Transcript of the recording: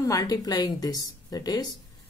Multiplying this, that is